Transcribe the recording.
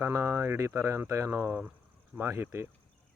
ಹಿಡಿತಾರೆ ಅಂತ ಏನೋ ಮಾಹಿತಿ.